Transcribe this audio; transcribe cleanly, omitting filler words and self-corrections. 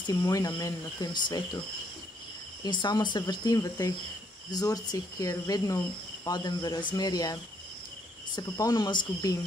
Moj namen na tem svetu. In sama se vrtim v teh vzorcih, kjer vedno padem v razmerje, se popolnoma izgubim.